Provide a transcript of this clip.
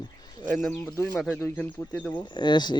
দুই মাথায় দুইখান পুঁতে দেবো।